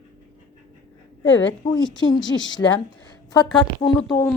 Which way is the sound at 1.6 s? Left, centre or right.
Centre.